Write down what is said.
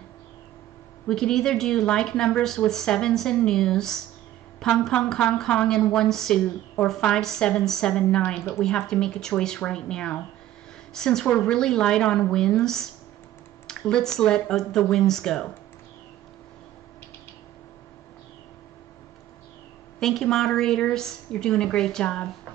We could either do like numbers with sevens and news, Pung Pung Kong Kong in one suit, or 5, 7, 7, 9, but we have to make a choice right now. Since we're really light on wins, let's let the wins go. Thank you, moderators. You're doing a great job.